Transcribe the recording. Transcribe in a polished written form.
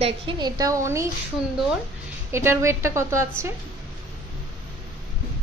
দেখেন, এটাও অনেক সুন্দর। এটার ওয়েটটা কত আছে?